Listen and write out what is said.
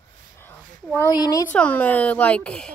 Well, you need some like.